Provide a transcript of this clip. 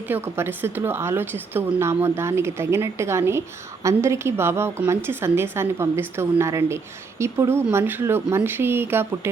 ఒక పరిస్థితులు ఆలోచిస్తూ ఉన్నామో దానికి తగినట్టుగానే అందరికీ బాబా ఒక మంచి సందేశాన్ని పంపిస్తూ ఉన్నారండి. ఇప్పుడు మనిషిగా పుట్టిన.